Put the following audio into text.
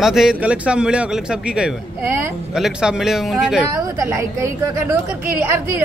थे कलेक्टर साहब मिले, कलेक्टर साहब की कहे? कलेक्टर साहब मिले, उनकी कहे? वो तो लाई कई को डोकर की अर्जी।